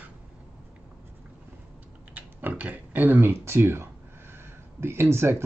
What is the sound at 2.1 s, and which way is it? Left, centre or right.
Speech, right.